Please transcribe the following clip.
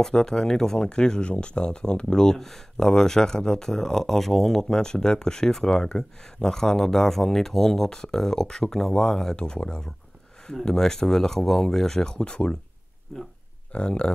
Of dat er in ieder geval een crisis ontstaat. Want ik bedoel, laten we zeggen dat als er 100 mensen depressief raken, dan gaan er daarvan niet 100 op zoek naar waarheid of whatever. Nee. De meesten willen gewoon weer zich goed voelen. Ja. En